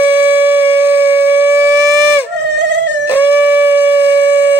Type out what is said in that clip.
(no speech)